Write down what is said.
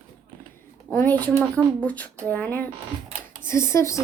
Onun için bakın bu çıktı yani. Sırf.